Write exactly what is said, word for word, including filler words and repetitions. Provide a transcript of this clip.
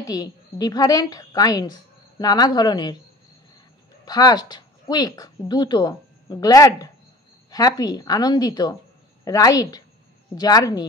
Different kinds, নানা ধরনের। Fast, quick, দ্রুত। গ্ল্যাড, হ্যাপি, আনন্দিত। Ride, journey.